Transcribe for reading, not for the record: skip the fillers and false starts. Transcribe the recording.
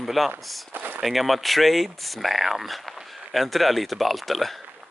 Ambulans. En gammal tradesman. Är inte det här lite ballt eller?